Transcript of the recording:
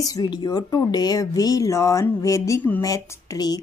This video today we learn Vedic math trick.